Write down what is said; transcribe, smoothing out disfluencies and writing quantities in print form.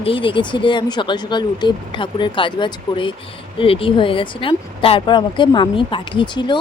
আগেই দেখেছিলে আমি সকাল সকাল উঠে ঠাকুরের কাজবাজ করে রেডি হয়ে গেছিলাম। তারপর আমাকে মামি পাঠিয়েছিল।